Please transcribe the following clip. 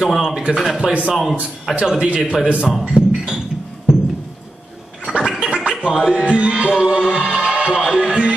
Going on because then I play songs. I tell the DJ to play this song. Party people, party people.